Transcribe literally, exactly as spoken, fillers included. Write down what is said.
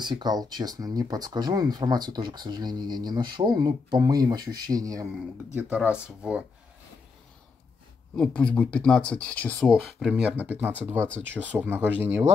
Засекал, честно, не подскажу. Информацию тоже, к сожалению, я не нашел. Ну, по моим ощущениям, где-то раз в, ну, пусть будет пятнадцать часов, примерно пятнадцать-двадцать часов нахождения в